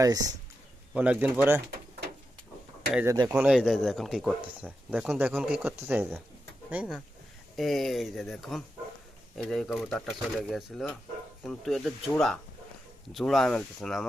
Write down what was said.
অনেকদিন পরে এই যে দেখুন, এই যে দেখুন কি করতেছে, দেখুন দেখুন কি করতেছে, এই যে, এই না, এই যে দেখুন, এই যে এই কবুতরটা চলে গিয়েছিল, কিন্তু এদের জোড়া জোড়া মেলতেছে না।